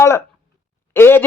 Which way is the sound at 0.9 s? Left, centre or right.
Left.